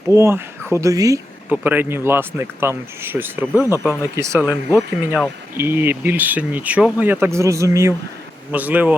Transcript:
По ходовій попередній власник там щось робив, напевно, якісь сайлентблоки міняв. І більше нічого, я так зрозумів. Можливо,